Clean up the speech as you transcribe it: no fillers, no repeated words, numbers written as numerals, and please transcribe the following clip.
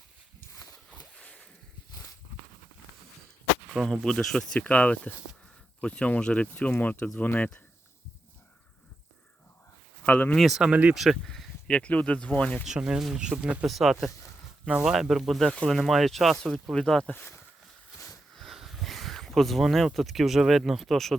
Кого буде щось цікавити по цьому жеребцю, можете дзвонити. Але мені саме ліпше, як люди дзвонять, щоб не писати на Viber, бо деколи немає часу відповідати. Подзвонив, то таки вже видно, хто що.